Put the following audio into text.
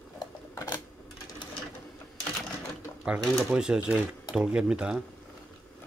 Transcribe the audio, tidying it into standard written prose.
빨간 거 보이세요? 저 돌게입니다.